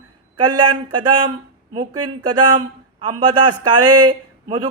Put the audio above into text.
Kalyan Kadam, Mukund Kadam, Ambadas Kale, Madhu.